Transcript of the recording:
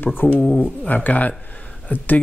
Cool. I've got a